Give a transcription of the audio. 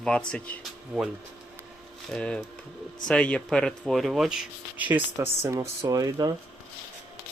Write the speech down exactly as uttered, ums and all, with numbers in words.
двадцять вольт. Це є перетворювач, чиста синусоїда.